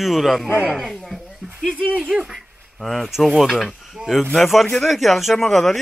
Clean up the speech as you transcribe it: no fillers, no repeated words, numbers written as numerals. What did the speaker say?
Yoğuranlara. Bizi yük. He, çok odun. Ne fark eder ki akşama kadar?